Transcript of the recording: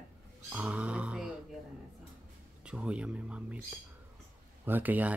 Ah. Ellos vieran así. Chuya, mi mamita. O sea que ya.